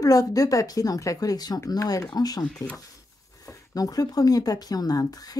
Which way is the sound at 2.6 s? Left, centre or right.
Left.